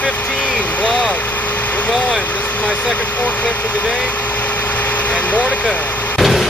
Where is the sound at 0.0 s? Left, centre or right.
Left.